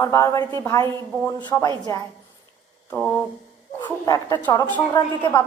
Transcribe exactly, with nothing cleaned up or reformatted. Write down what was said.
আমার বাবার বাড়িতে ভাই বোন সবাই যায়। তো খুব একটা চড়ক সংক্রান্তিতে বাবা।